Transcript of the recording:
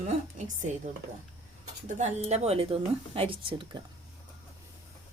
ഒന്ന് മിക്സ് ചെയ്ത് കൊടുക്കുക. ഇത് നല്ല പോലെ ഇതൊന്ന് അരിച്ചെടുക്കുക.